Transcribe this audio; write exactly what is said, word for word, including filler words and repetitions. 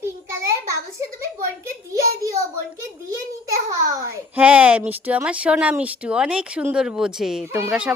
Pink কালারের বাবুসে তুমি বোনকে দিয়ে দিও, বোনকে দিয়ে নিতে হয়। হ্যাঁ, মিষ্টু আমার সোনা মিষ্টু অনেক সুন্দর বোঝে। তোমরা সব।